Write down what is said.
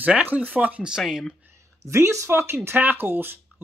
Exactly the fucking same. These fucking tackles